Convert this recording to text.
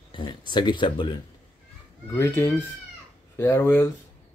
হ্যাঁ, সাকিব সাহেব বলবেন। Greetings, farewells.